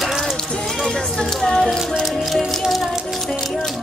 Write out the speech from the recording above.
Days the night away, live your life and stay young.